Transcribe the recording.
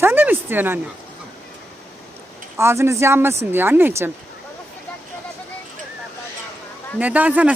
Sen de mi istiyorsun anne? Ağzınız yanmasın diyor anneciğim. Bana sıcak verebilirsin baba vallahi. Neden sana?